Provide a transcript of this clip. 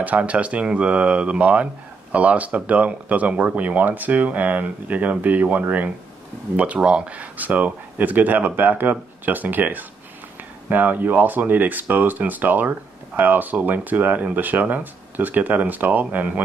Time testing the mod, a lot of stuff doesn't work when you want it to, and you're going to be wondering what's wrong. So it's good to have a backup just in case. Now you also need Xposed Installer. I also link to that in the show notes. Just get that installed, and